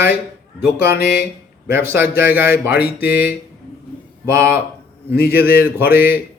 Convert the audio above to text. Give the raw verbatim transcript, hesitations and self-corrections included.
দোকানে, ব্যবসার জায়গায়, বাড়িতে বা নিজেদের ঘরে।